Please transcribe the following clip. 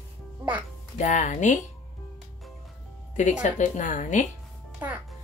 Da. Da, nih. Titik satu. Nah, nih. Ta.